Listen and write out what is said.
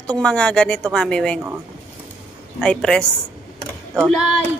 Itong mga ganito, Mami Weng, oh. Ay, press. Ito. Gulay.